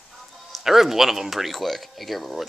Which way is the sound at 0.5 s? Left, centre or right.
Centre.